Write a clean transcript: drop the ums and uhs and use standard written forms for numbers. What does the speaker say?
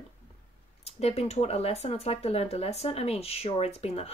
They've been taught a lesson. It's like they learned a lesson. I mean, sure, it's been the